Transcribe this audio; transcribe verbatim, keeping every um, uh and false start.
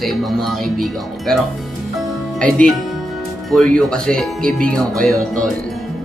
Sa ibang mga kaibigan ko. Pero I did for you kasi kaibigan ko kayo, tol.